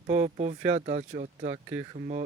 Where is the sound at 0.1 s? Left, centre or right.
Right.